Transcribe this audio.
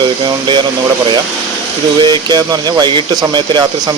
ചോദിക്കുന്നതുകൊണ്ട് ഞാൻ ഒന്നുകൂടെ പറയാം. ഇത് ഉപയോഗിക്കുക എന്ന് പറഞ്ഞാൽ വൈകിട്ട് സമയത്ത്, രാത്രി സമയത്ത്.